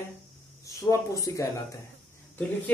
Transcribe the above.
स्वपोषी कहलाते हैं। तो लिखिए।